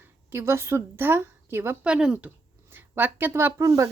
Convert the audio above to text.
किंवा सुद्धा किंवा परंतु. वाक्यात वापरून बघा.